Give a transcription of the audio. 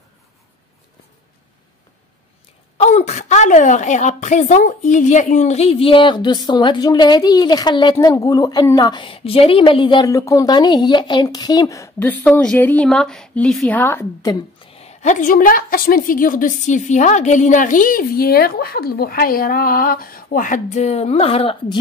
Entre alors et à présent il y a une rivière de sang. هاد الجملة هذه هي اللي خلاتنا نقولوا أن الجريمة اللي دار le condamné هي un crime de sang، جريمة اللي فيها الدم. هاد الجملة اش من figure de style فيها؟ قال لنا rivière، واحد البحيرة، واحد النهر.